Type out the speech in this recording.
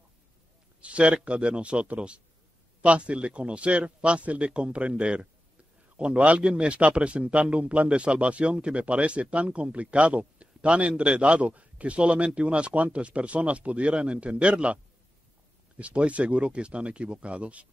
Cerca de nosotros, fácil de conocer, fácil de comprender. Cuando alguien me está presentando un plan de salvación que me parece tan complicado, tan enredado, que solamente unas cuantas personas pudieran entenderla, estoy seguro que están equivocados.